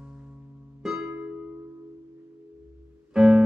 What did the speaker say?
(no speech)